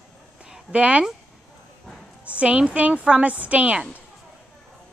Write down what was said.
Then, same thing from a stand.